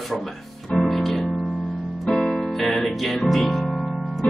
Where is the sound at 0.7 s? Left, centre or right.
Centre.